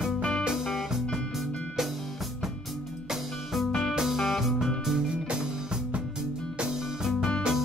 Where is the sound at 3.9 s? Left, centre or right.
Centre.